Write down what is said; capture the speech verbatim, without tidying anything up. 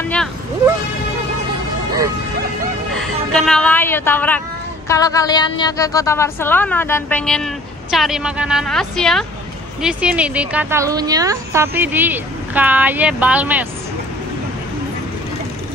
Uh. Kena Wahyu tabrak. Kalau kaliannya ke kota Barcelona dan pengen cari makanan Asia, di sini di Catalunya, tapi di Calle Balmes.